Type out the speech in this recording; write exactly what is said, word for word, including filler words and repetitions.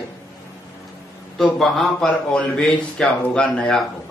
तो वहां पर ऑलवेज क्या होगा, नया होगा।